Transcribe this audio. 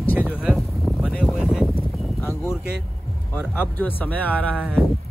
जो है बने हुए हैं अंगूर के। और अब जो समय आ रहा है।